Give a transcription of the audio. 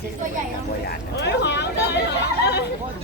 ตัวใหญ่ บ่ยาน หอมเลยหอมเลย